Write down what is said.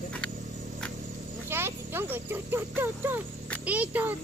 Mus saib txiv coob nkawd cog cog cog cog, tib cog.